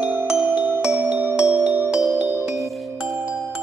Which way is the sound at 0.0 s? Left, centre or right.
Right.